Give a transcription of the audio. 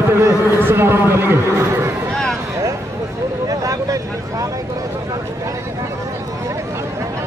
शुभारंभ करेंगे।